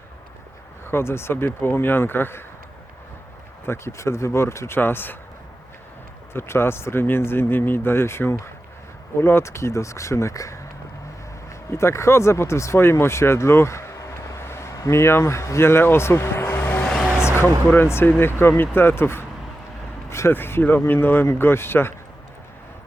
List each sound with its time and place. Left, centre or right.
0.9 s speech: left
3.7 s speech: left
6.3 s speech: left
11.7 s speech: left
17.2 s music: left
17.8 s speech: left